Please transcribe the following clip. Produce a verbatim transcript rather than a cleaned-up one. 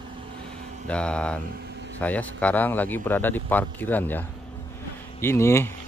Dan saya sekarang lagi berada di parkiran ya. Ini.